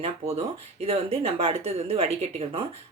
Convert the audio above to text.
போதும். இதை வந்து நம்ம அடுத்தது வந்து வடிகட்டிக்கணும்.